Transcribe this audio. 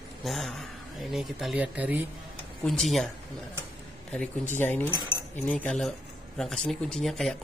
Nah, ini kita lihat dari kuncinya. Nah, dari kuncinya ini kalau brankas ini kuncinya kayak